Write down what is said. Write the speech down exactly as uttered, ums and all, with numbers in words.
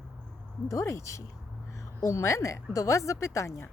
До речі, у мене до вас запитання.